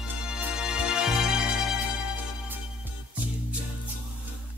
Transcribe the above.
(no speech)